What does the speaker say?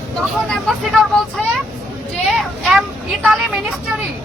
তখন অ্যাম্বাসিডর বলছে যে ইতালি মিনিস্ট্রি।